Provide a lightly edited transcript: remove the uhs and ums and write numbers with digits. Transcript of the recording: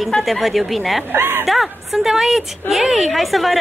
Din câte văd eu bine. Da, suntem aici! Yay! Hai să vă arăt!